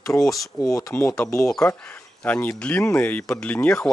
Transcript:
Трос от мотоблока. Они длинные и по длине хватает.